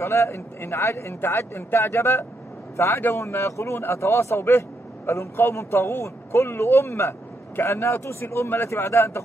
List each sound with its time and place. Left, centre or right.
0.0 s a man's voice: left